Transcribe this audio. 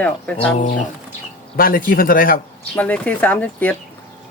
แล้วไปถาม โอ้ บ้านเลขที่เพิ่นเท่าไหร่ครับ มันเลขที่37